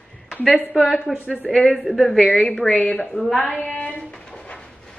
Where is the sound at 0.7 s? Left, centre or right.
Left.